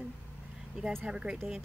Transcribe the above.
You guys have a great day.